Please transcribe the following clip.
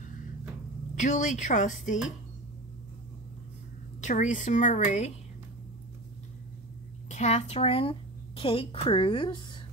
Julie Trusty, Teresa Marie, Catherine K. Cruz.